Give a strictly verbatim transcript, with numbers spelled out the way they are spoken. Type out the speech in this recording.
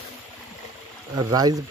Rice.